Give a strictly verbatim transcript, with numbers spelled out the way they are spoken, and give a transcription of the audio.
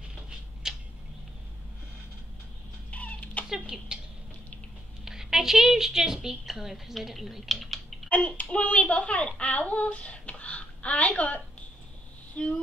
So cute. I changed his beak color because I didn't like it. Um, when we both had owls, I got